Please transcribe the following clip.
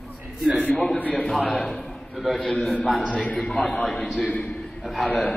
You know, if you want to be a pilot for Virgin Atlantic, we'd quite like you to have had a